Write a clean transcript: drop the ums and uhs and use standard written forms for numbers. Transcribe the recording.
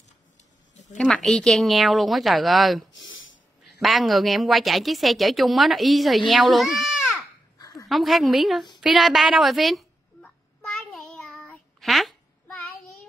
Cái mặt y chang nhau luôn á trời ơi. Ba người ngày hôm qua chạy chiếc xe chở chung á, nó y xì nhau luôn. Không khác một miếng nữa. Phin ơi, ba đâu rồi Phin? Ba này rồi. Hả? Ba đi.